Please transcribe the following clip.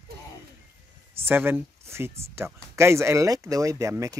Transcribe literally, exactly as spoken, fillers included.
Seven feet down. Guys, I like the way they are making.